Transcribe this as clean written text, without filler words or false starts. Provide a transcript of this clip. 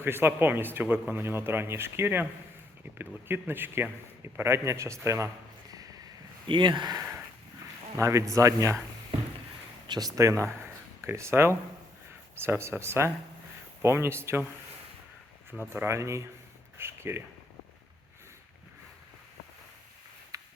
Крісла повністю виконані в натуральній шкірі, і підлокітнички, і передня частина, і навіть задня частина крісел. Все-все-все повністю в натуральній шкірі.